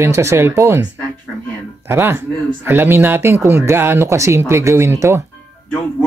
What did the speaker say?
Sa cellphone. Tara, alamin natin kung gaano kasimple gawin to.